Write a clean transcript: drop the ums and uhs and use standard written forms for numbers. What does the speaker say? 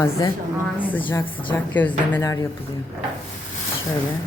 Taze sıcak sıcak gözlemeler yapılıyor. Şöyle.